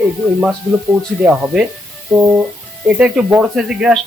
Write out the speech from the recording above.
এই মাছগুলো পৌঁছে দেওয়া হবে। তো এটা একটু বড় সাইজের গ্রাস।